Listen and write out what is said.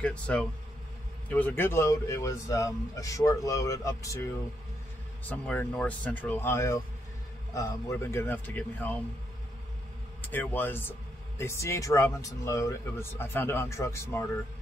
So it was a good load. It was a short load up to somewhere in north central Ohio. Would have been good enough to get me home. It was a C.H. Robinson load. I found it on TruckSmarter.